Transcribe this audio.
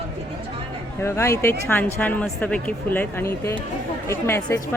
हे बघा, इथे छान छान मस्तपैकी फुलं आहेत आणि इथे एक मेसेज पण.